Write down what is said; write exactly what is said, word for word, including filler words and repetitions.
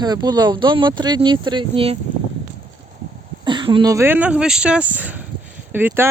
Була вдома три дні, три дні. В новинах весь час. Вітаю.